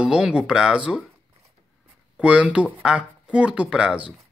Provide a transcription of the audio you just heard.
Longo prazo quanto a curto prazo.